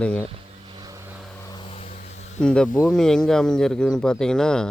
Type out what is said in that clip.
இந்த பூமி எங்கே அமைஞ்சிருக்குதுன்னு பார்த்தீங்கன்னா,